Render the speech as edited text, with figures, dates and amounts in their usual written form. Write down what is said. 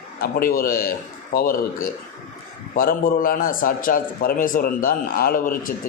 அப்படி ஒரு பவர் இருக்குது. பரம்பொருளான சாட்சாத் பரமேஸ்வரன் தான் ஆலவிருட்சத்துக்கு.